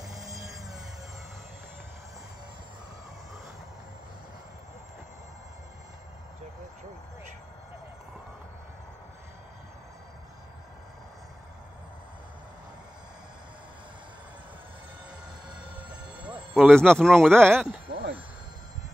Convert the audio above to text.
Well, there's nothing wrong with that. Fine.